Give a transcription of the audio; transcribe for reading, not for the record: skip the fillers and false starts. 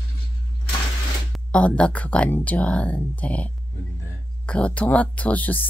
나 그거 안 좋아하는데. 뭔데? 그거 토마토 주스.